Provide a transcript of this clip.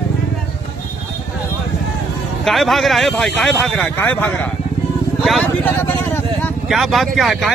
काहे भाग रहा है भाई, काहे भाग रहा है, काहे भाग रहा है? क्या बात क्या है, काहे?